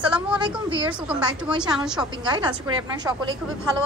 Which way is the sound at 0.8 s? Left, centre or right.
Centre.